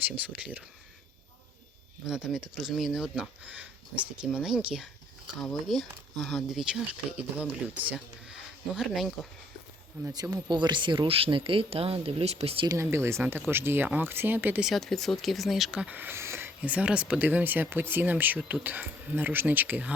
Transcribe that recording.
700 лір. Вона там, я так розумію, не одна. Ось такі маленькі кавові. Ага, дві чашки і два блюдця. Ну, гарненько. А на цьому поверсі рушники та, дивлюсь, постільна білизна. Також діє акція 50% знижка. І зараз подивимося по цінам, що тут на рушнички.